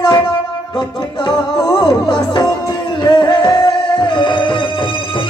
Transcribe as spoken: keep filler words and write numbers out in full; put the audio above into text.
ଦକ୍ଷିଣକୁ ଆସୁଥିଲେ।